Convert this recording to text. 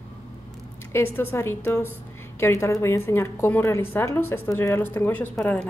Estos aritos que ahorita les voy a enseñar cómo realizarlos, estos yo ya los tengo hechos para adelante.